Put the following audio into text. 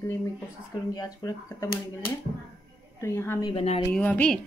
के लिए मैं कोशिश करूँगी आज पूरा ख़त्म होने के लिए। तो यहाँ मैं बना रही हूँ अभी।